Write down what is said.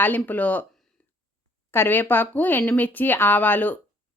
తాలింపులో కరివేపాకు, ఎండుమిర్చి, ఆవాలు.